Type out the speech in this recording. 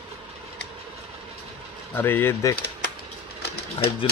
अरे ये देख।